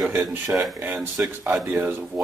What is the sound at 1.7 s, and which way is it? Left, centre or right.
Speech, right.